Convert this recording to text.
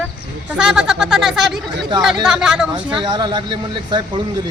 तर साहेबाचा पत्ता नाही. साहेब इकडे तिकडे फिरायले तर आम्ही आलो. माणसं यायला लागले म्हणले की साहेब पळून गेले.